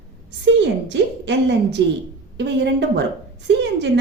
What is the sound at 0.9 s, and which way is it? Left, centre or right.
A woman's voice, right.